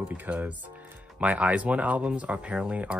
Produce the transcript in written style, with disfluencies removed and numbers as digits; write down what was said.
Because my IZ*ONE albums apparently are